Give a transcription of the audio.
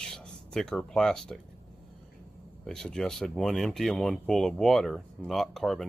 Thicker plastic. They suggested one empty and one full of water, not carbon.